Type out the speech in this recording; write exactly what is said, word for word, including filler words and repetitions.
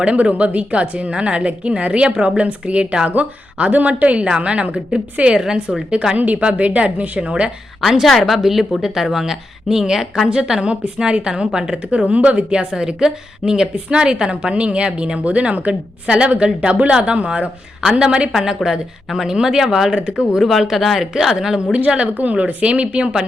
உடம்பு ரொம்ப வீக் ஆச்சுன்னா நாளைக்கு நிறைய ப்ராப்ளம்ஸ் க்ரியேட் ஆகும். அது மட்டும் இல்லாமல் நமக்கு ட்ரிப்ஸ் ஏறுறேன்னு சொல்லிட்டு கண்டிப்பாக பெட் அட்மிஷனோட அஞ்சாயிரம் ரூபாய் பில்லு போட்டு தருவாங்க. நீங்கள் கஞ்சத்தனமும் பிஸ்னாரித்தனமும் பண்ணுறதுக்கு ரொம்ப வித்தியாசம் இருக்குது. நீங்கள் பிஸ்னாரித்தனம் பண்ணீங்க அப்படின்னும் போது நமக்கு செலவுகள் டபுளாக தான் மாறும். அந்த மாதிரி பண்ணக்கூடாது. நம்ம நிம்மதியாக வாழ்கிறதுக்கு ஒரு வாழ்க்கை தான் இருக்குது. அதனால் முடிஞ்ச அளவுக்கு உங்களோட சேமிப்பையும் பண்ண.